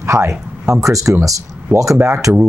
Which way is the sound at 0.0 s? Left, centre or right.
Right.